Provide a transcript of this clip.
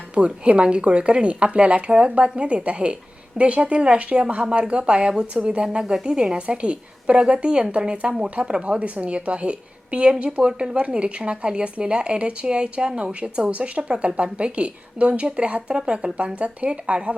नागपूर. हेमांगी कुलकर्णी आपल्याला ठळक बातम्या देत आहे. देशातील राष्ट्रीय महामार्ग पायाभूत सुविधांना गती देण्यासाठी प्रगती यंत्रणेचा मोठा प्रभाव दिसून येतो आहे. पीएमजी पोर्टलवर निरीक्षणाखाली असलेल्या एनएचएआयच्या 964 प्रकल्पांपैकी 273 प्रकल्पांचा थेट आढावा.